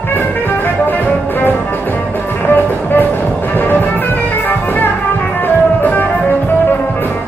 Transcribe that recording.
(no speech)